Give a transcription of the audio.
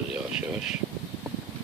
Yavaş yavaş.